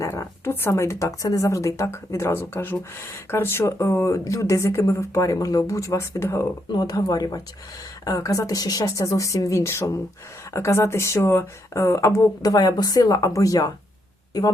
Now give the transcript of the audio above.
Тут саме йде так, це не завжди так, відразу кажу. Кажуть, що люди, з якими ви в парі, можливо, будуть вас ну, отговарювати, казати, що щастя зовсім в іншому, казати, що або давай, або сила, або я. І вам.